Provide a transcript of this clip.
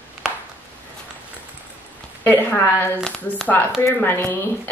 It has the spot for your money.